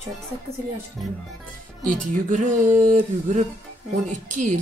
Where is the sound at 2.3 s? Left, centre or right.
Right.